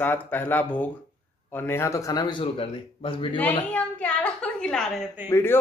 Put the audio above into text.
साथ पहला भोग, और नेहा तो खाना भी शुरू कर दी। बस वीडियो नहीं, हम क्यारा को खिला रहे थे। वीडियो।